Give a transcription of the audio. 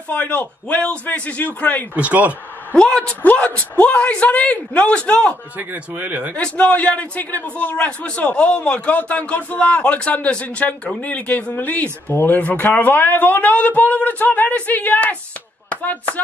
Final, Wales versus Ukraine. We scored. What? What? What? Is that in? No, it's not. We're taking it too early, I think. It's not yet. They've taken it before the ref's whistle. Oh my God, thank God for that. Alexander Zinchenko nearly gave them the lead. Ball in from Karavayev. Oh no, the ball over the top. Hennessy, yes! Fantastic.